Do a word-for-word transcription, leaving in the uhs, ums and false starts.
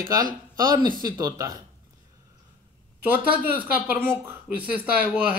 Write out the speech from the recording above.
कार्यकाल अनिश्चित होता है। चौथा जो इसका प्रमुख विशेषता है वह।